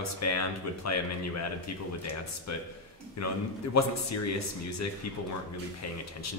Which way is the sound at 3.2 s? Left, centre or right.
Left.